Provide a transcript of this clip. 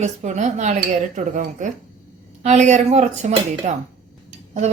Spoon നാളികേരം ഇട്ട് കൊടുക്കാം നമുക്ക്. നാളികേരം കുറച്ച് മതി കേട്ടോ.